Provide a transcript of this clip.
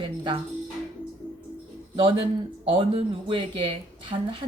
된다. 너는 어느 누구에게 단 한